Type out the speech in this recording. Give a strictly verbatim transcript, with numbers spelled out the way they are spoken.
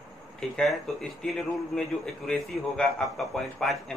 ठीक है। तो स्टील रूल में जो एक्यूरेसी होगा आपका पॉइंट पाँच।